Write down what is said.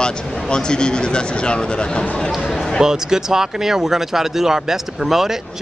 Watch on TV because that's the genre that I come from. Well, it's good talking to you. We're going to try to do our best to promote it.